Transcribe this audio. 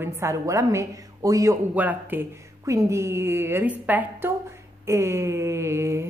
Pensare uguale a me o io uguale a te. Quindi rispetto e